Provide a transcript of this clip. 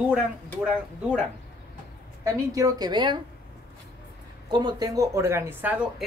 Duran, duran, duran. También quiero que vean cómo tengo organizado.